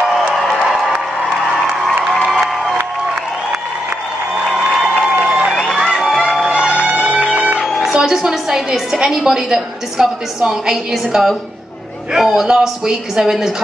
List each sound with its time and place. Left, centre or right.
2.3 s crowd: centre
4.5 s a sound: centre
5.2 s crowd: centre
6.7 s music: right
7.6 s a sound: centre
8.7 s a woman's voice: centre